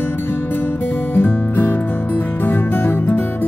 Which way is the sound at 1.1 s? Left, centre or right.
Left.